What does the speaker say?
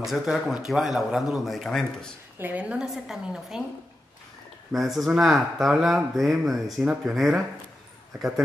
Farmacéutico era como el que iba elaborando los medicamentos. Le vendo un acetaminofén. Esta es una tabla de medicina pionera. Acá tenemos.